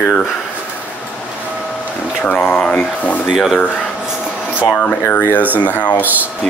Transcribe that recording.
Here and turn on one of the other farm areas in the house. You